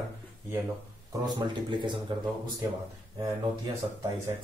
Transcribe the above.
ये लो cross multiplication कर दो। उसके बाद 9 3 27 x।